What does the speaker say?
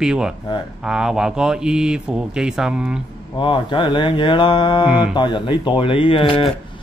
錶啊。阿華哥依副機芯，哇，梗係靚嘢啦！大人你代理嘅。